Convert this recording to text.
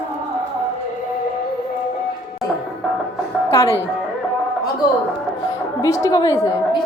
কারে? অগো। বৃষ্টি কবে হয়েছে?